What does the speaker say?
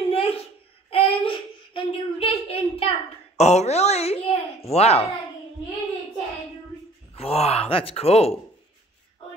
And do this and jump. Oh, really? Yeah. Wow. Like a Ninja Turtles. Wow, that's cool.